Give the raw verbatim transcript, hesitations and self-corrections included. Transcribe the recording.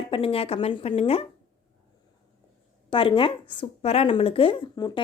பண்ணுங்கள், கமெண்ட் பண்ணுங்கள். பாருங்கள், சூப்பராக நம்மளுக்கு முட்டை.